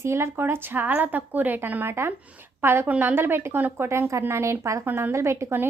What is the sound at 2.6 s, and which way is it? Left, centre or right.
A woman's voice, right.